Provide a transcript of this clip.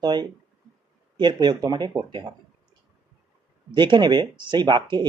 এর প্রয়োগ তোমাকে করতে হবে। দেখে নেবে সেই বাক্যে।